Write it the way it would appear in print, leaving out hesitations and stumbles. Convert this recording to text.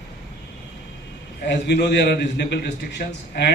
As we know, there are reasonable restrictions and